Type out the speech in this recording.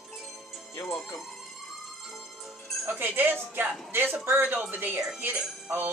You're welcome. Okay, there's a bird over there. Hit it. Oh.